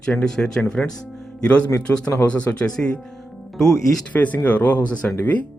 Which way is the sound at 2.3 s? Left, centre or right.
Centre.